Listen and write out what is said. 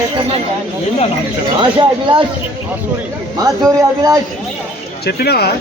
ASHA Abhilash, మాసూరి Abhilash. చెప్పినావా?